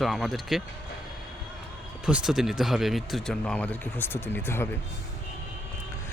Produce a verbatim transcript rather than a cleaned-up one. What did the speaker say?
তো আমাদেরকে প্রস্তুতি নিতে হবে, মৃত্যুর জন্য আমাদেরকে প্রস্তুতি নিতে হবে।